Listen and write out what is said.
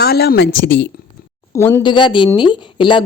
చాలా మంచిది. ముందుగా దీన్ని ఇలా